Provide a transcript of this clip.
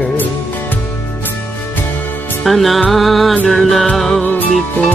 Another love before.